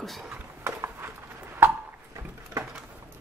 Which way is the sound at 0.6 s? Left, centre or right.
Right.